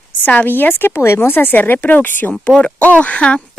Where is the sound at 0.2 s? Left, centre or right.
Centre.